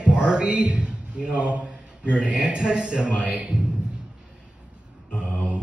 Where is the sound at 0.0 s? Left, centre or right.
Right.